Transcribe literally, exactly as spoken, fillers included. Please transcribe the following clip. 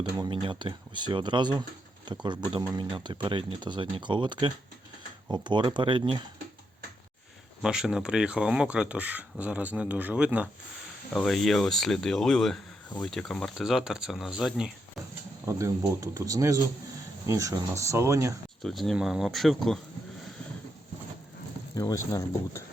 Будемо міняти усі одразу. Також будемо міняти передні та задні колодки, опори передні. Машина приїхала мокра, тож зараз не дуже видно, але є ось сліди оливи, витік амортизатор, це у нас задній. Один болт тут знизу, інший у нас в салоні. Тут знімаємо обшивку. І ось наш болт.